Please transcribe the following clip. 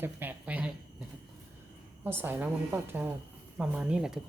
จะแปะไว้ให้นะครับ พอใส่แล้วมันก็จะประมาณนี้แหละทุกคน